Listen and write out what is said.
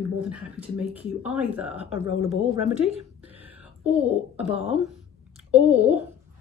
More than happy to make you either a rollerball remedy or a balm or